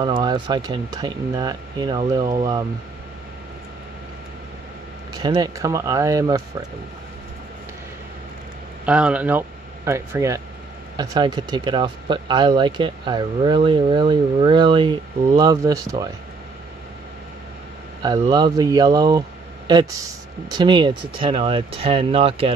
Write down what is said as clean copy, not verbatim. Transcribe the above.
Don't know if I can tighten that, you know, little, can it come? I am afraid. I don't know. Nope. Alright, forget it. I thought I could take it off, but I like it. I really, really, really love this toy. I love the yellow. It's, to me, it's a 10 out of 10. Knock it.